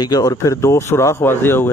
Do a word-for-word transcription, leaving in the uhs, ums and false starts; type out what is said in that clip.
ठीक है, और फिर दो सुराख वाज़ेह हुए।